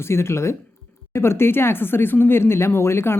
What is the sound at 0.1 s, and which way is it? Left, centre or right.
Speech, left.